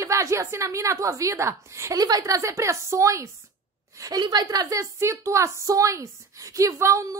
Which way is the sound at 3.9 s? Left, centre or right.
Right.